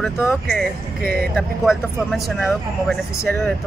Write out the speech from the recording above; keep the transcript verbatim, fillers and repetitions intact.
Sobre todo que, que Tampico Alto fue mencionado como beneficiario de todo.